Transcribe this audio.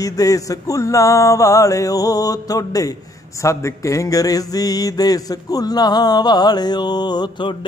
دے سکولاں والیو، تہاڈے صدقے انگریزی دے سکولاں والیو، تہاڈے۔